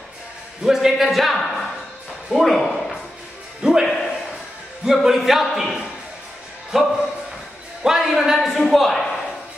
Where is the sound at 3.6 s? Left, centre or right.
Centre.